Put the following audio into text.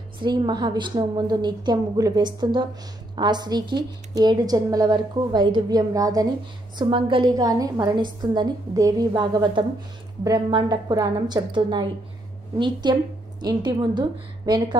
శ్రీ మహావిష్ణువు ముందు నిత్యం ముగ్గులు వేస్తుందో ఆ స్త్రీకి 7 జన్మల వరకు వైధవ్యం రాదని, సుమంగళిగానే మరణిస్తుందని దేవి భాగవతం, బ్రహ్మాండ పురాణం చెబుతున్నాయి. నిత్యం ఇంటి ముందు వెనుక.